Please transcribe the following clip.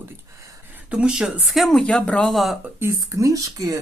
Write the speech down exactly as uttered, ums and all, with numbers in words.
Тому що схему я брала із книжки.